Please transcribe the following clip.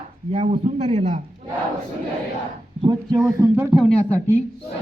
या वसुंधरेला स्वच्छ व सुंदर ठेवण्यासाठी.